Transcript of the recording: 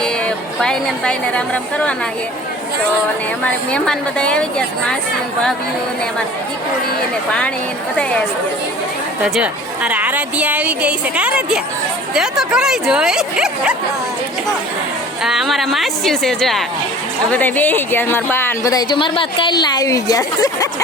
ભાઈને ને ભાઈને રામ રામ કરવાના છે. તો અને અમારે મહેમાન બધા આવી ગયા છે, માસી ને ભાભીઓ ને અમારી દીકરી ને ભાણી ને બધા આવી ગયા છે. તો જો અરે આરાધ્યા આવી ગઈ છે. કા આરાધ્યા? જો તો ખરો જોઈ. આ અમારા માસ્યું છે. જો આ બધા બેસી ગયા, મારા બા ને બધા. જો મારા બા કાલના આવી ગયા.